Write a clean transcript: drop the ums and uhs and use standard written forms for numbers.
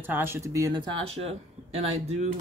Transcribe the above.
Natasha to be a Natasha, and I do.